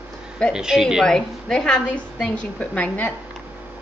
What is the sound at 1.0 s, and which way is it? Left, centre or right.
A woman's voice, centre.